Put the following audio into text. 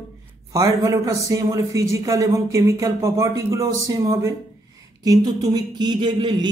ফাইয়ের ভ্যালুটা সেম হলে ফিজিক্যাল এবং কেমিক্যাল প্রপার্টিগুলোও সেম হবে। কিন্তু তুমি কি দেখলে?